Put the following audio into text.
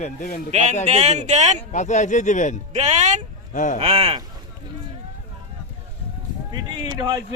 দেবেন। দেন দেন দেন। কাছে এসে দিবেন। দেন। হ্যাঁ। হ্যাঁ, পিটি হিট হয়েছে।